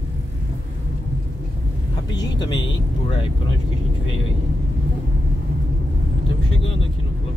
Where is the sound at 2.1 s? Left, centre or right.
Centre.